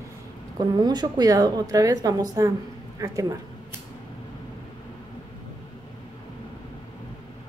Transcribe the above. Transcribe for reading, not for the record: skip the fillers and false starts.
Con mucho cuidado otra vez vamos a quemar.